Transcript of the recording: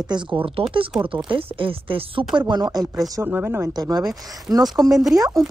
Gordotes, gordotes, súper bueno el precio, $9.99. Nos convendría un